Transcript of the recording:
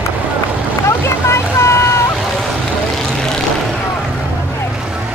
Go get Michael!